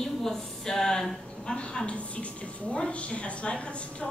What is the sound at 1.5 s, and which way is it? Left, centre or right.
A woman's voice, left.